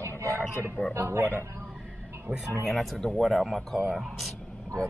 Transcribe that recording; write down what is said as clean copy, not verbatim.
Oh my God, I should have brought a water with me, and I took the water out of my car.